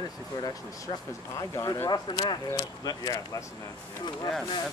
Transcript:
Minutes before it actually struck, because I got it. Less than that. Yeah, less than that. Yeah. Yeah.